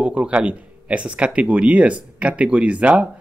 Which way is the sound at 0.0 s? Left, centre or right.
Right.